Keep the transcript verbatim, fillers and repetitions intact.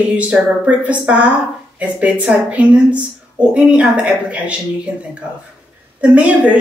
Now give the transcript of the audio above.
Used over a breakfast bar, as bedside pendants, or any other application you can think of. The Mia version.